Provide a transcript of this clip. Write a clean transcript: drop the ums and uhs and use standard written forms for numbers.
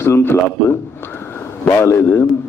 Film flop, బాగాలేదు.